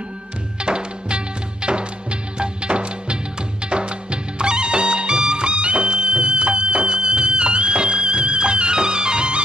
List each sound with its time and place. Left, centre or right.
0.6 s music: right